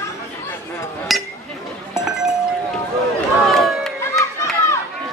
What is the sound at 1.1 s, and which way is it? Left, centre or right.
Clink, centre.